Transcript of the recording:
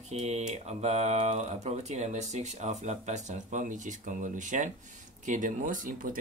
Okay, about property number 6 of Laplace transform, which is convolution. Okay, the most important